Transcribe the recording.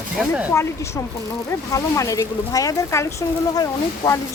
অনেক কোয়ালিটি সম্পন্ন হবে, ভালো মানের এগুলো। ভাইয়াদের কালেকশনগুলো হয় অনেক কোয়ালিটি।